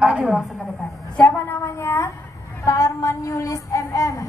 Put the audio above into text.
Maju langsung ke depan. Siapa namanya? Pak Arman Yulis MM.